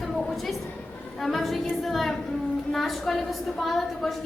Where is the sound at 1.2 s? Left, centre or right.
Centre.